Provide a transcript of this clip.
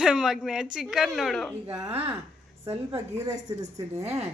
ಮಗ್ನೆ, chicken ನೋಡು. ಈಗ ಸ್ವಲ್ಪ ಗೀ ರೈಸ್ ತಿನ್ನಿಸ್ತೀನಿ.